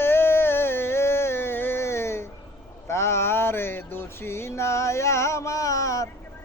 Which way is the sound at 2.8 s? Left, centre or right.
Left.